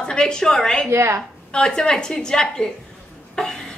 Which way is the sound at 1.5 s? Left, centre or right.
Centre.